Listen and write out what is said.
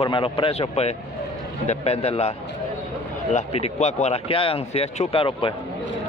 Conforme a los precios, pues depende las piricuácuaras que hagan. Si es chúcaro, pues.